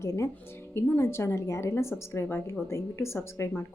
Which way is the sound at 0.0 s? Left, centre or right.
Left.